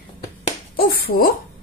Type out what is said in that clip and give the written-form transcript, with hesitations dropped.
Au four.